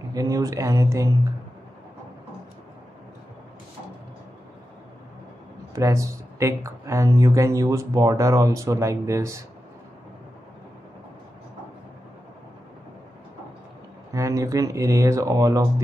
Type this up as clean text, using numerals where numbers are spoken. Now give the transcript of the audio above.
You can use anything. Press tick, and you can use border also like this, and you can erase all of